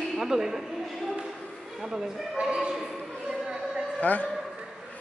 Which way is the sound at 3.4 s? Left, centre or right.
Right.